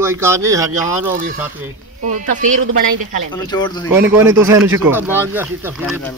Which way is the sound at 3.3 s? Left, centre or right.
Centre.